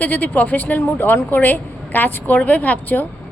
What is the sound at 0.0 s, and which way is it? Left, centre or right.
A woman's voice, left.